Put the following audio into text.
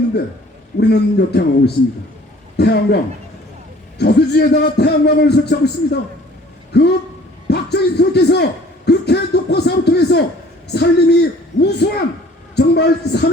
있는데 우리는 역행하고 있습니다. 태양광, 저수지에다가 태양광을 설치하고 있습니다. 그 박정희 대통령께서 그렇게 녹화사업을 통해서 산림이 우수한 정말.